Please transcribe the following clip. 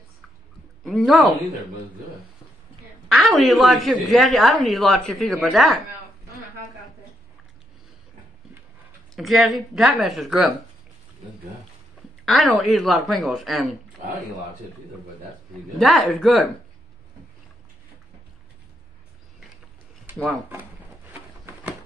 No. I don't either, but it's good. I don't eat a lot of chips, Jazzy. I don't eat a lot of chips either, but that. I don't know how it got there. Jazzy, that mess is good. That's good. I don't eat a lot of Pringles, and I don't eat a lot of chips either, but that's pretty good. That is good. Wow.